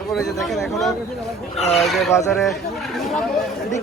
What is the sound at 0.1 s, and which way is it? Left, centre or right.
Speech, centre.